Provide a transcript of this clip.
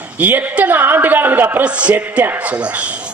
எத்தனை ஆண்டு காலத்துக்கு அப்புறம் செத்தேன்.